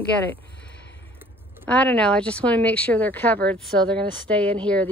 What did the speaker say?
Get it. I don't know. I just want to make sure they're covered, so they're going to stay in here.